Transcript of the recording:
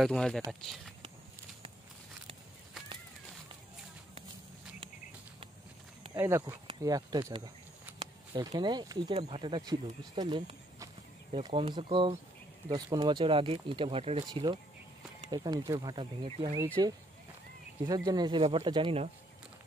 তোমাদের দেখাচ্ছি। এই দেখো, এই একটা জায়গা, এখানে ইটের ভাটাটা ছিল, বুঝতে পারলেন? কমসে কম 10-15 বছর আগে ইটের ভাটাটা ছিল। এখানে ইটের ভাটা ভেঙে দেওয়া হয়েছে, কিসের জন্য সে ব্যাপারটা জানি না।